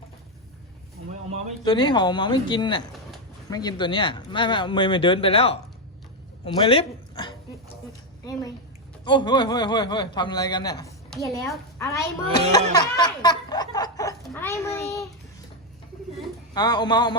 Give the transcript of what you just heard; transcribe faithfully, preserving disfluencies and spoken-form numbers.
เอามาเอามาไม่ ตัวนี้หอมาไม่กินน่ะ ไม่กินตัวเนี้ยไม่ไม่เมยไม่เดินไปแล้วเมยลิฟ ได้ไหม โอ้ยเฮ้ยเฮ้ยเฮ้ยเฮ้ยทำอะไรกันเนี่ย เปลี่ยนแล้ว อะไรมือ อะไรมือ อ่าเอามาเอามา